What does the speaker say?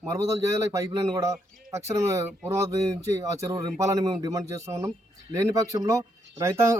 మరమ్మతులు చేయాలి. Pipe line కూడా తక్షణమే పునరుద్ధరించి ఆ చెరువు నింపాలని మేము డిమాండ్ చేస్తూ ఉన్నాం. లేని పక్షంలో.